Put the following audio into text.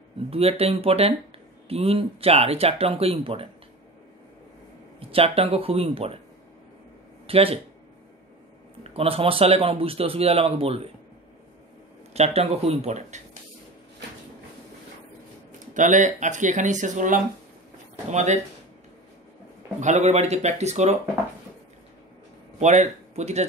দুই একটা ইম্পর্ট্যান্ট, 3, 4, এই চারটে অঙ্কই ইম্পর্ট্যান্ট। এই চারটে অঙ্ক খুবই ইম্পর্ট্যান্ট, ঠিক আছে? কোনো সমস্যা হলে, কোনো বুঝতে অসুবিধা হলে আমাকে বলবে। চারটে অঙ্ক খুব ইম্পর্ট্যান্ট। তাহলে আজকে এখানেই শেষ করলাম। তোমাদের ভালো করে বাড়িতে প্র্যাকটিস করো। পরের প্রতিটা।